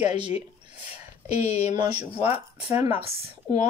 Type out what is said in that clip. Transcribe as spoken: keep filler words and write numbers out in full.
Engagé. Et moi, je vois fin mars ou en